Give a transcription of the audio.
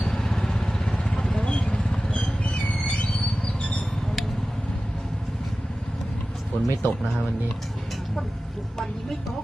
ฝนไม่ตกนะฮะวันนี้ วันนี้ไม่ตก